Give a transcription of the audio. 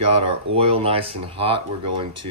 Got our oil nice and hot. We're going to